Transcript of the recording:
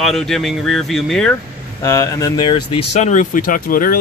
Auto dimming rear view mirror. And then there's the sunroof we talked about earlier.